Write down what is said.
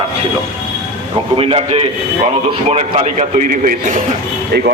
ছিল এবং কুমিল্লার যে গণদুশ্মনের তালিকা তৈরি হয়েছিল, এই।